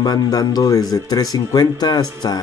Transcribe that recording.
Van dando desde 3.50 hasta